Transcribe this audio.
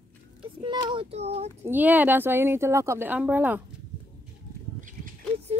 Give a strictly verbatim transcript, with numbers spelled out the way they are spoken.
It's melted. Yeah, that's why you need to lock up the umbrella. It's